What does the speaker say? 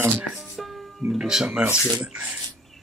I'm going to do something else with it.